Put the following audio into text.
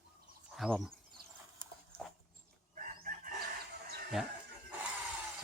ครับผม เนี่ย